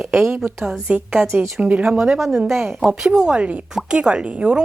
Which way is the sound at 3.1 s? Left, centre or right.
Centre.